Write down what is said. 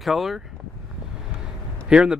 Color. Here in the